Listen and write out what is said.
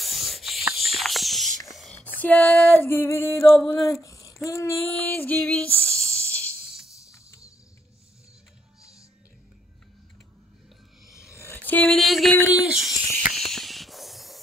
Yes, give it double, give it. Give it, give it.